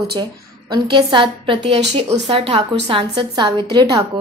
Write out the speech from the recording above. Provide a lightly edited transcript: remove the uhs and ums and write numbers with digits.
पहुंचे। उनके साथ प्रत्याशी उषा ठाकुर, सांसद सावित्री ठाकुर।